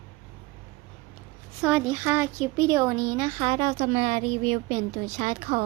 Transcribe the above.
สวัสดีค่ะ คลิปวิดีโอนี้นะคะ เราจะมารีวิวเปลี่ยนจุดชาร์จของ